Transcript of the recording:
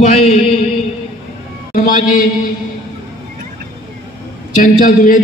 भाई शर्मा जी, चंचल द्विवेदी।